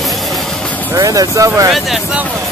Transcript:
They're in there somewhere. They're in there somewhere.